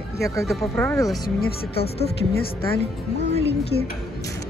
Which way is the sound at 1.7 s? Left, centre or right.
Left.